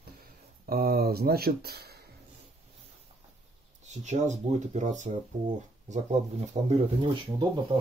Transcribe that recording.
Значит, сейчас будет операция по закладыванию в тандыр. Это не очень удобно, потому